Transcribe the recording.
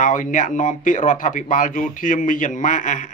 ដោយអ្នកនាំពាក្យរដ្ឋាភិបាលយោធាមីយ៉ាន់ម៉ាអះ